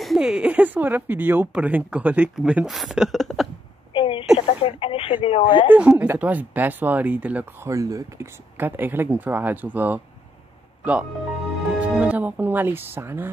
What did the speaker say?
Nee, is voor een video prank call ik mensen. Is dat in een video, hè? Het was best wel redelijk geluk. Ik had eigenlijk niet verwacht dat zoveel. Wel, niet zo mensen hebben van Alisana.